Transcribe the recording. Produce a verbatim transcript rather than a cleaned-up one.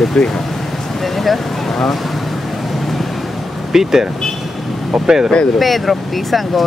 De tu hija. De mi hija. Ajá. Peter o Pedro. Pedro. Pedro Pizango.